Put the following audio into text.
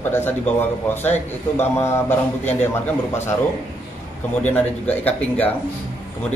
Pada saat dibawa ke Polsek itu barang bukti yang diamankan berupa sarung, kemudian ada juga ikat pinggang.